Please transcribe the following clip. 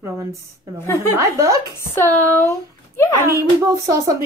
Rowan's number one in my book. So, yeah. I mean, we both saw something.